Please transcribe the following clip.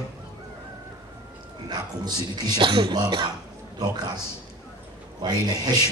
Na kumsindikisha huyu mama Dorcas kwa ile heshima.